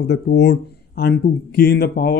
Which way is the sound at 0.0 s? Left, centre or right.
Left.